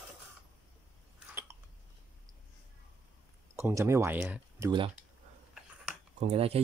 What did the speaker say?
คงจะไม่ไหวอะดูแล้ว คงจะได้แค่